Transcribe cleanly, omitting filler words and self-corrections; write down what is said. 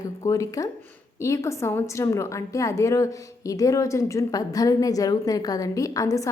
కోరిక ఈ యొక్క సంవత్సరంలో అంటే ఇదే రోజున జూన్ 14నే జరుగుతుంది కాదండి. అందుకు.